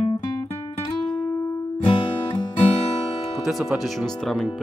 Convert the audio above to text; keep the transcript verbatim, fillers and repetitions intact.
Puteți să faceți și un strumming.